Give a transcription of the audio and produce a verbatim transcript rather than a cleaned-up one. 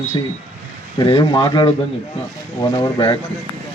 నుంచి మీరు ఏం మాట్లాడొద్దని చెప్పిన one hour back.